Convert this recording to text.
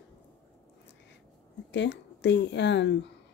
Okay, the